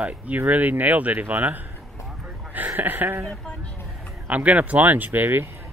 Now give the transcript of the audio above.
You really nailed it, Ivana. I'm gonna plunge, baby.